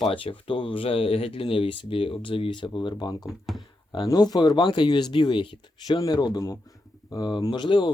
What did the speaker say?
паче, хто вже геть лінивий собі обзавівся повербанком. Ну, в повербанка USB вихід. Що ми робимо? Можливо,